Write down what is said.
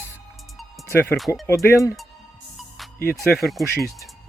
Циферку 1 і циферку 6.